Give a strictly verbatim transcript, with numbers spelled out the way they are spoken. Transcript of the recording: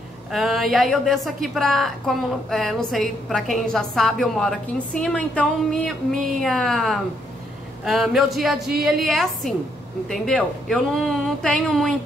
Uh, e aí eu desço aqui pra, como, é, não sei, pra quem já sabe, eu moro aqui em cima, então mi, minha, uh, meu dia a dia ele é assim, entendeu? Eu não, não tenho